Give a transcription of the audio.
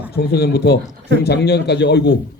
청소년부터 중장년까지 어이구.